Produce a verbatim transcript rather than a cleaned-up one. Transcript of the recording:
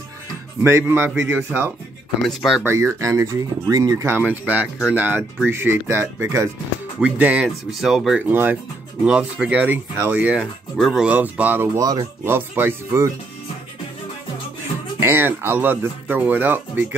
Maybe my videos help. I'm inspired by your energy, reading your comments back, her nod, appreciate that, because we dance, we celebrate life. Love spaghetti, hell yeah. River loves bottled water, loves spicy food. And I love to throw it up because